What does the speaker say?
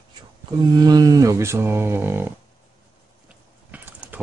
조금은 여기서.